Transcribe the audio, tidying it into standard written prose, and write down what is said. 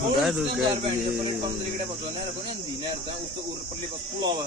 दारू कह दिए।